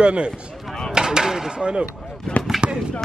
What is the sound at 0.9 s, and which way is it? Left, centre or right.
Speech, centre.